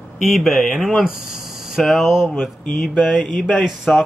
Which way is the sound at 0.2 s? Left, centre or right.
Centre.